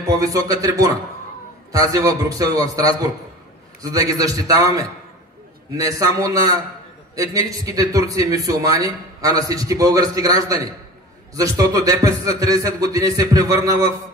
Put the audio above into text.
По-висока трибуна, тази в Брюксел и в Страсбург, за да ги защитаваме не само на етническите турци и мюсюлмани, а на всички български граждани. Защото ДПС за 30 години се превърна в